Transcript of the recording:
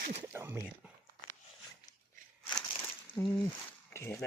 เอามีด ที่